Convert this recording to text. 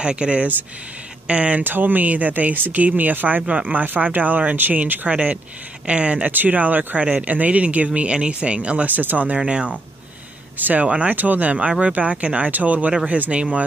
Heck it is, and told me that they gave me my $5 and change credit and a $2 credit, and they didn't give me anything unless it's on there now. So, and I told them, I wrote back and I told whatever his name was.